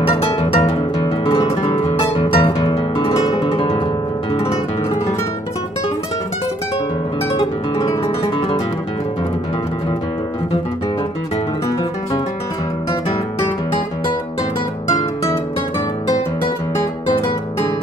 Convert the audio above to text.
(no speech)